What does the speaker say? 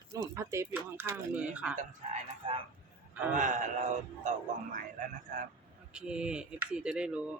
นู่นผ้าเทปอยู่ข้างๆมือค่ะ ไม่ต้องใช้นะครับ เพราะว่าเราต่อกล่องใหม่แล้วนะครับ โอเค FC จะได้รู้